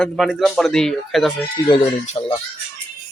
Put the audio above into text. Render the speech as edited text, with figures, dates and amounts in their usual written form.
পানি দিলাম, পরে দিয়ে খাইতেছে, ঠিক হয়ে যাবে ইনশাল্লাহ।